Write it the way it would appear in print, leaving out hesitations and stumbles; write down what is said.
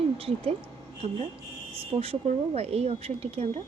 এন্ট্রিতে আমরা স্পর্শ করব বা এই অপশানটিকে আমরা।